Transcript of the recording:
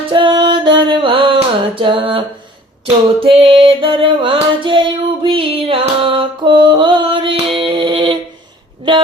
દરવાજા, ચોથે દરવાજે ઊભી રાખો રે.